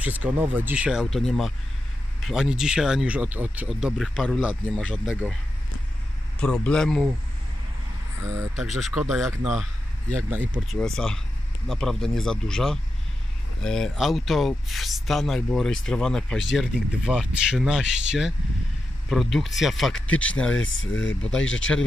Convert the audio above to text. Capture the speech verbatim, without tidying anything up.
Wszystko nowe. Dzisiaj auto nie ma, ani dzisiaj, ani już od, od, od dobrych paru lat nie ma żadnego problemu. E, także szkoda jak na, jak na import z U S A naprawdę nie za duża. E, auto w Stanach było rejestrowane październik dwa tysiące trzynasty. Produkcja faktyczna jest, e, bodajże czerwiec.